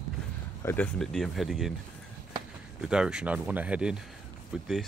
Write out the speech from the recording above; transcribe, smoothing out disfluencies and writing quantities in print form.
I definitely am heading in the direction I'd want to head in with this.